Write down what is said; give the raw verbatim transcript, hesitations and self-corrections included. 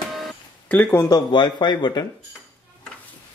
Click on the Wi-Fi button.